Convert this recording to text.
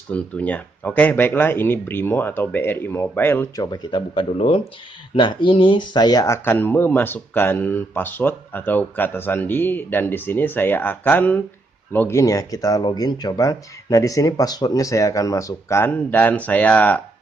Tentunya. Oke, baiklah, ini Brimo atau BRI Mobile. Coba kita buka dulu. Nah, ini saya akan memasukkan password atau kata sandi dan di sini saya akan login ya. Kita login coba. Nah, di sini passwordnya saya akan masukkan dan saya